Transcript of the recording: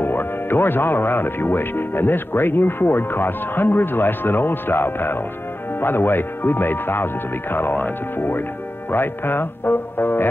Doors all around if you wish, and this great new Ford costs hundreds less than old-style panels. By the way, we've made thousands of Econolines at Ford. Right, pal?